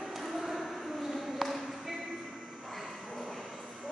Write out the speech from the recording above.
Here. Good boy.